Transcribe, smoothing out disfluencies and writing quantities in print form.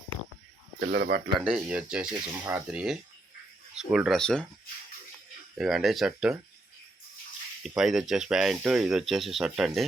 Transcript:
పిల్లల బట్టలు అండి. ఇవి వచ్చేసి సింహాద్రి స్కూల్ డ్రెస్. ఇదిగోండి షర్టు. ఈ పైది వచ్చేసి ప్యాంటు, ఇది వచ్చేసి షర్ట్ అండి.